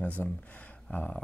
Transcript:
Uh,